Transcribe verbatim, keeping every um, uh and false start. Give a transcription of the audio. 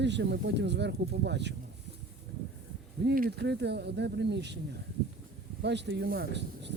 Ми потім зверху побачимо. В ній відкрите одне приміщення. Бачите, юнак.